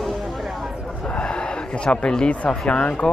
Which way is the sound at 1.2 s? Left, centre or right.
Left.